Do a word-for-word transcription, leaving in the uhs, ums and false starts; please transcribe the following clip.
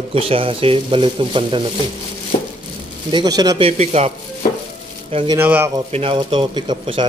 Ko siya kasi balik tong panda na to. Hindi ko siya na-pick up. Kaya ang ginawa ko, pina-auto pick up ko sa